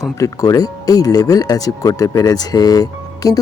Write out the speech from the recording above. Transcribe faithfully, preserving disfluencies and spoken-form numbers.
Complete করে এই level achieve করতে পেরেছে। কিন্তু।